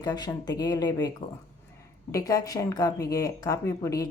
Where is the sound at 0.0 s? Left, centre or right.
Centre.